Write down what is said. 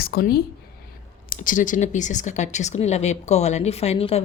చిన్న చిన్న పీసెస్గా కట్ చేసుకుని ఇలా వేపుకోవాలండి. ఫైనల్గా.